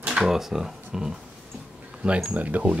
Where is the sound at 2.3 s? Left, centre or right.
Right.